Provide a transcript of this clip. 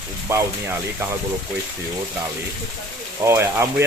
O baldinho ali, Carla colocou esse outro ali. Olha, a mulher.